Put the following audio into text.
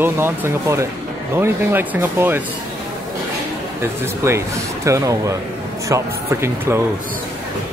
Non-Singapore that the only thing like Singapore is this place. Turnover. Shops freaking closed.